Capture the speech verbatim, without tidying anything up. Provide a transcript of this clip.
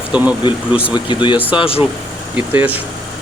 Автомобіль плюс викидує сажу і теж.